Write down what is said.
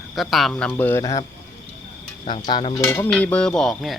ก็ตาม number นะครับ สั่งตาม number เขามีเบอร์บอกเนี่ย